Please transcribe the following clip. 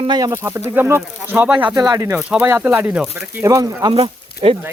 নাই, আমরা সাপের দিকে যাবো। সবাই হাতে লাঠি নাও, সবাই হাতে লাঠি নাও। এবং আমরা এই।